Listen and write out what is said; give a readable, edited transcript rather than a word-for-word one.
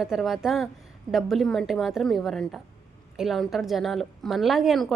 తర్వాత డబ్బులు ఇమ్మంటే మాత్రం ఇవ్వరంట. ఇలా ఉంటారు జనాలు, మనలాగే అనుకో.